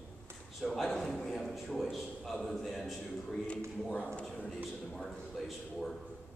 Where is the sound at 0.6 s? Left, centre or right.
Centre.